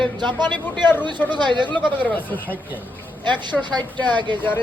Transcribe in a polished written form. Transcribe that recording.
জাপানি পুঁটি আর রুই ছোট সাইজ, এগুলো কত করে পাচ্ছে? 160 টাকা। 160 টাকা কেজি। আর